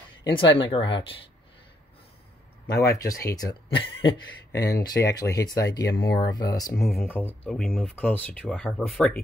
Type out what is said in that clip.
Inside my garage. My wife just hates it. And she actually hates the idea more of us moving close. We move closer to a Harbor Freight.